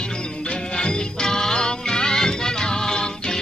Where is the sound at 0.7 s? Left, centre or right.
Left.